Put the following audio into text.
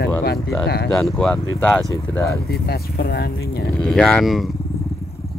Kualitas dan kuantitas itu dah. Kuantitas peranunya. Dengan.